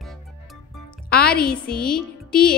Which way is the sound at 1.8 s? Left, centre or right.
Centre.